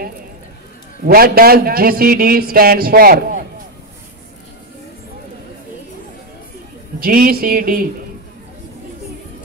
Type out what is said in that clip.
What does GCD stands for? GCD.